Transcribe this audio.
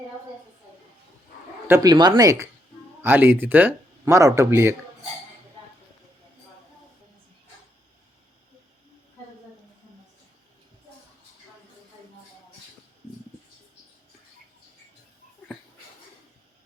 टपली मार ना एक, आली तिथं माराव टपली एक.